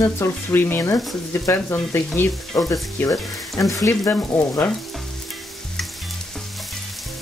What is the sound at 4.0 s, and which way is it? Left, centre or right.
Frying, centre.